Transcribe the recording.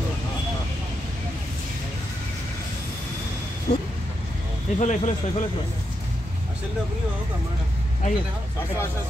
এইফালে, এইফালে চোৱা, এইফালে চোৱা। আচলতে আপুনি আহক আমাৰ। আহি।